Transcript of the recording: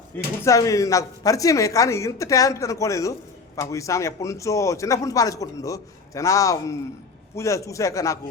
ఈ గురుస్వామి నాకు పరిచయమే, కానీ ఇంత టాలెంట్ అనుకోలేదు. పాపం ఈ స్వామి ఎప్పటి నుంచో చిన్నప్పటి నుంచి మానేసుకుంటుండు. చాలా పూజ చూశాక నాకు.